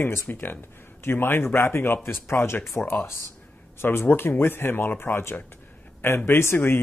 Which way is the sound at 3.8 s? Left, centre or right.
Left.